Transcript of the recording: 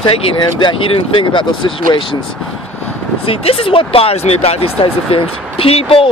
Taking him that he didn't think about those situations. See, this is what bothers me about these types of things. People